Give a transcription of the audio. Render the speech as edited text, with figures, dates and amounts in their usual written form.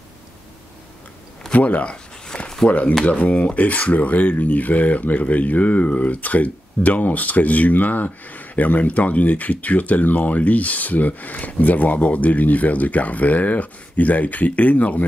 Voilà, nous avons effleuré l'univers merveilleux, très dense, très humain, et en même temps d'une écriture tellement lisse. Nous avons abordé l'univers de Carver. Il a écrit énormément.